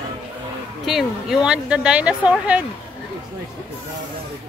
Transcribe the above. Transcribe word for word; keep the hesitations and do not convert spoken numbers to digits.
Tim, you want the dinosaur head? It's nice because now, now they